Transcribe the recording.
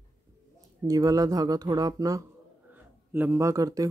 ये वाला धागा थोड़ा अपना लंबा करते